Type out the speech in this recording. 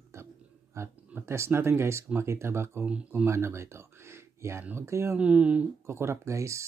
At matest natin guys kung makita ba kung gumana ba ito. Yan, huwag kayong kukurap guys.